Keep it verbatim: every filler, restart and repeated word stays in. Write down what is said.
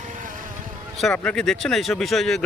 Sir, আপনারা কি দেখছেন এইসব বিষয়ে যে?